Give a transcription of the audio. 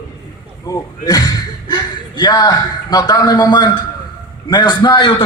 Ну, я на даний момент не знаю.